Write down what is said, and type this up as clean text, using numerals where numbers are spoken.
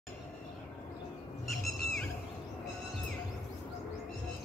(no speech)